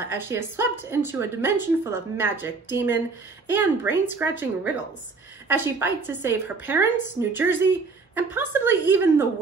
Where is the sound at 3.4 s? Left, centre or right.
Centre.